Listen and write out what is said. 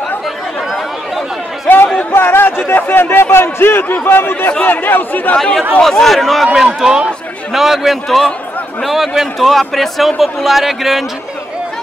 Vamos parar de defender bandido e vamos defender o cidadão. Maria do Rosário não aguentou, não aguentou, não aguentou, a pressão popular é grande.